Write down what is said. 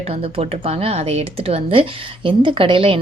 வந்து போட்டிருப்பாங்க. அதை எடுத்துகிட்டு வந்து எந்த கடையில்.